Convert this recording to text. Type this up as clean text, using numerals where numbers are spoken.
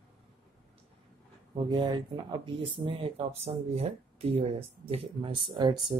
हो गया इतना। अब इसमें एक ऑप्शन भी है POS। देखिए मैं इस ऐड से।